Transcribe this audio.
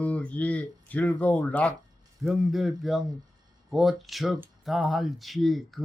기 즐거울 낙 병들병 고측 다할치.